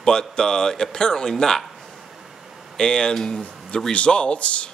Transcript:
But apparently not. And the results